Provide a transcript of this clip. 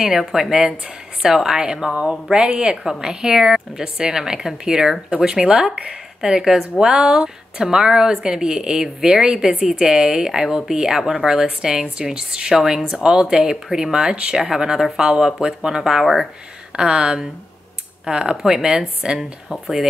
Appointment. So I am all ready. I curled my hair. I'm just sitting on my computer. So wish me luck that it goes well. Tomorrow is going to be a very busy day. I will be at one of our listings doing showings all day pretty much. I have another follow-up with one of our appointments, and hopefully they